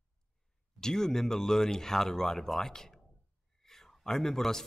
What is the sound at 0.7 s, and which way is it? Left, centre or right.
A man's voice, centre.